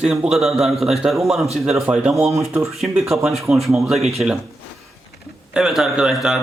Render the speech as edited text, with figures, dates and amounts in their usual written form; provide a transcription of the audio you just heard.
Bu kadar da arkadaşlar. Umarım sizlere faydam olmuştur. Şimdi kapanış konuşmamıza geçelim. Evet arkadaşlar.